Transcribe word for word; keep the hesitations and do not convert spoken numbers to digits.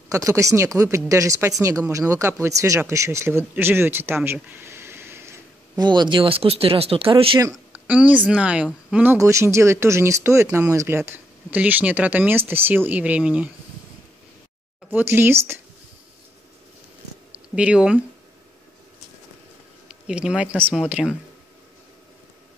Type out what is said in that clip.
Как только снег выпадет, даже из-под снега можно выкапывать свежак еще, если вы живете там же. Вот, где у вас кусты растут. Короче, не знаю. Много очень делать тоже не стоит, на мой взгляд. Это лишняя трата места, сил и времени. Вот лист. Берем и внимательно смотрим.